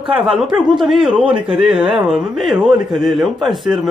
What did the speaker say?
Carvalho, uma pergunta meio irônica dele, né, mano? Meio irônica dele, é um parceiro meu.